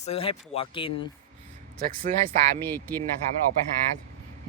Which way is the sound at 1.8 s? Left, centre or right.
Right.